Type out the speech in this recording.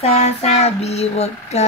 Sasabi, wag ka.